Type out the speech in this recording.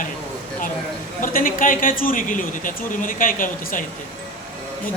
हो, त्याच बरं, त्यांनी काय काय चोरी केली होती? त्या चोरीमध्ये काय काय होतं साहित्य?